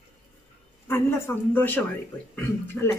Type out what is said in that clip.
നല്ല സന്തോഷമായിപ്പോയി അല്ലേ?